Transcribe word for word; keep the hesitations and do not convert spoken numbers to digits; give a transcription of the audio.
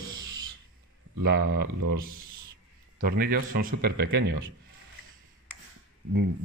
La, los tornillos son súper pequeños.